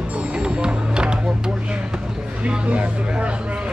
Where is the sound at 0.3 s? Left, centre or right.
Right.